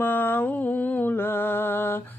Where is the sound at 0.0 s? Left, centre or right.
Left.